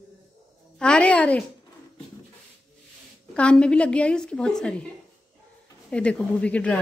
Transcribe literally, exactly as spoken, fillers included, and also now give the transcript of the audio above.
अरे अरे कान में भी लग गया है उसकी बहुत सारी। ये देखो भूबी के ड्रा।